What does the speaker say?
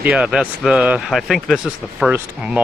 Yeah, I think this is the first mall.